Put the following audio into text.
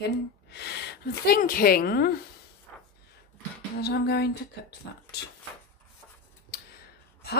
I'm thinking that I'm going to cut that.